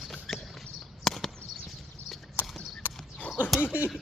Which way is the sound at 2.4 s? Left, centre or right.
Right.